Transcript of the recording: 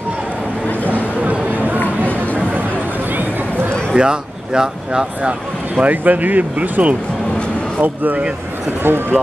Ja. Maar ik ben nu in Brussel. Op de... Het zit vol blauw.